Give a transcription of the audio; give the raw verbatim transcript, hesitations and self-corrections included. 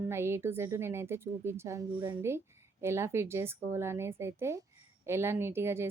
A to Z నేనైతే చూపించాను చూడండి, ఎలా ఫిట్ చేసుకోవాలనేసి అయితే, ఎలా నీట్గా.